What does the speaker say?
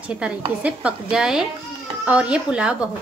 अच्छे तरीके से पक जाए और ये पुलाव बहुत।